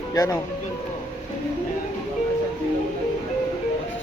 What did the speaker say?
Yan o.